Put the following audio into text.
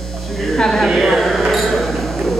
Have a happy life.